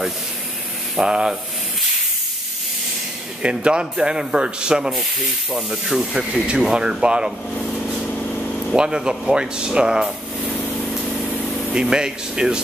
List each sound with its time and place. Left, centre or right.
0.9 s speech: centre
3.4 s speech: centre
8.7 s speech: centre
11.7 s speech: centre